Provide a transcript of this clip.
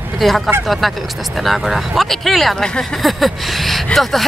Piti ihan katsoa, että näkyykö tästä enää, kun nää Lotik hiljaa noin.